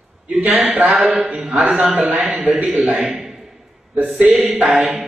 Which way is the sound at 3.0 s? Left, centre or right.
Centre.